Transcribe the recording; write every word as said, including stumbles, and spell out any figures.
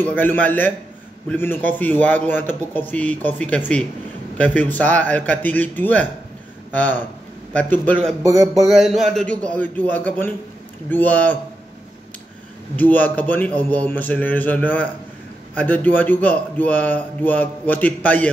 Juga kalau malam boleh minum kopi warung ataupun kopi kopi kafe. Kafe besar Al-Katiri tu lah. Ha. Lepas tu ber ber ber tu ada juga orang jual apa ni? Jual jual apa ni? Allah masalah sana ada jual juga, jual jual roti payah.